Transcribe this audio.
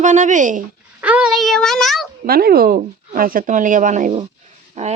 বানাবে? আমার লাগে বানাও। বানাইবো? আচ্ছা, তোমার লিগে বানাইবো। আর।